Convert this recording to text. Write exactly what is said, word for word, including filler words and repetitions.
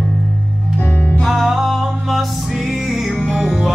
Amasimu.